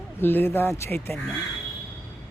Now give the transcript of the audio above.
లేదా చైతన్యం.